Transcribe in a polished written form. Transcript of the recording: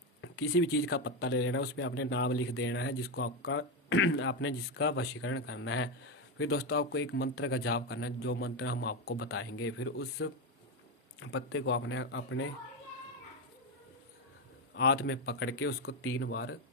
किसी भी चीज़ का पत्ता ले लेना, उस पर आपने नाम लिख देना है जिसको आपका आपने जिसका वशीकरण करना है। फिर दोस्तों आपको एक मंत्र का जाप करना है, जो मंत्र हम आपको बताएंगे। फिर उस पत्ते को आपने अपने हाथ में पकड़ के उसको 3 बार।